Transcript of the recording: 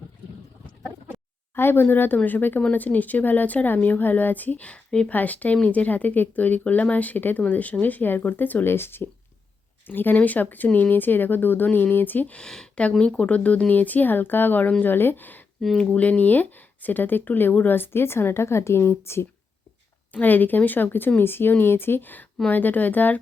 High বন্ধুরা, তোমরা সবাই কেমন আছো? নিশ্চয়ই ভালো আছো, আর আমিও ভালো আছি। আমি ফার্স্ট টাইম নিজের হাতে কেক তৈরি করলাম আর সেটাই তোমাদের সঙ্গে শেয়ার করতে চলে এসেছি। এখানে আমি সব কিছু নিয়ে নিয়েছি। এই দেখো দুধও নিয়ে নিয়েছি, এটা আমি কোটোর দুধ নিয়েছি। হালকা গরম জলে গুলে নিয়ে সেটাতে একটু লেবুর রস দিয়ে ছানাটা কাটিয়ে নিচ্ছি। আর এদিকে আমি সব কিছু মিশিয়েও নিয়েছি, ময়দা টয়দা আর।